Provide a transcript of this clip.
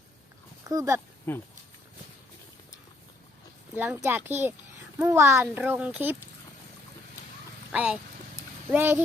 คือแบบ หลังจากที่เมื่อวานลงคลิป อะไร เวที